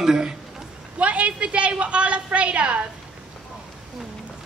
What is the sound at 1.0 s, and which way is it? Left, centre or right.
A woman's voice, right.